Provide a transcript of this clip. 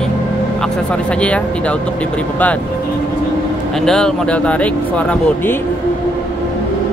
Aksesoris saja ya, tidak untuk diberi beban. Handle model tarik, warna body.